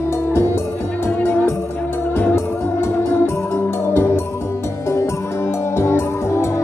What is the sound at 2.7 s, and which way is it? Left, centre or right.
Music, left.